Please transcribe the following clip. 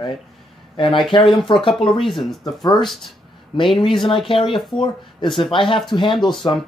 Right? And I carry them for a couple of reasons. The first main reason I carry it for is if I have to handle something.